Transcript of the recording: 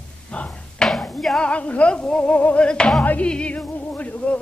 단장하고 사기 우르고.